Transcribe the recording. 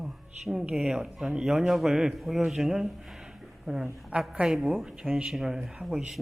신계의 어떤 연혁을 보여주는 그런 아카이브 전시를 하고 있습니다.